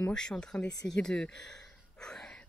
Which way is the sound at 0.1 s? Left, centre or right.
Centre.